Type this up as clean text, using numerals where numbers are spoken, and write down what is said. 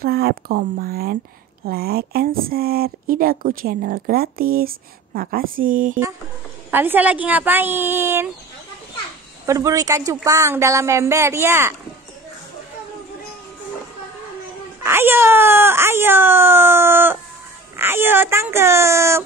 Subscribe, comment, like, and share Idaku channel gratis. Makasih. Alisa lagi ngapain? Berburu ikan cupang dalam ember ya. Ayo, ayo, ayo tangkep.